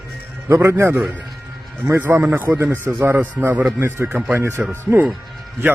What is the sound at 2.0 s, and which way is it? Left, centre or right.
Speech, right.